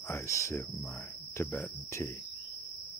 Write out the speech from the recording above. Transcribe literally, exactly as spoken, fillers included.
I sip my Tibetan tea.